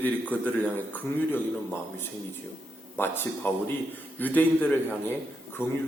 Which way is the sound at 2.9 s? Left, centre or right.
Centre.